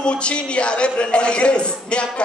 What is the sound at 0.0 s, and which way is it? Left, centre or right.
A man's voice, left.